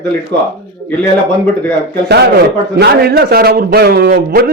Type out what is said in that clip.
ಇಟ್ಕೋ. ಇಲ್ಲಿ ಎಲ್ಲ ಬಂದ್ಬಿಟ್ಟು ಕೆಲಸ. ಸರ್, ನಾನು ಇಲ್ಲ ಸರ್, ಅವ್ರು.